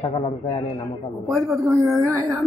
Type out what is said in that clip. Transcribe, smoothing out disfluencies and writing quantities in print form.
పథకాలు అందుతాయనే నమ్మకాలు. ఉపాధి పథకం.